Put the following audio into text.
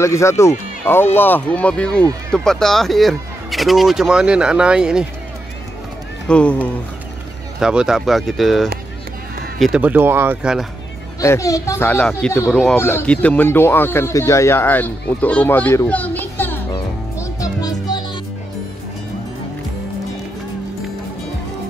Lagi satu. Allah, rumah biru tempat terakhir. Aduh, macam mana nak naik ni? Oh. Tak apa, kita berdoakanlah. Salah, kita berdoa pula. Kita mendoakan kejayaan untuk rumah biru. Untuk prasekolah.